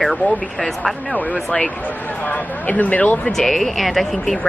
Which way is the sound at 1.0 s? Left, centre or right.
Left.